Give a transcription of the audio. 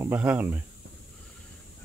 Behind me.